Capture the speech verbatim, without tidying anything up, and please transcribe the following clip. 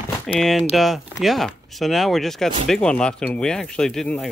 And, uh, yeah, so now we're just got the big one left, and we actually didn't like.